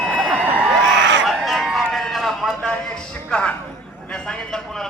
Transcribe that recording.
मतदान सांगायचं त्याला, मतदान एक शिक्का हाण. मी सांगितलं कोणाला.